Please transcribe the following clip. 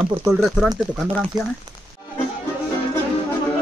Por todo el restaurante tocando canciones.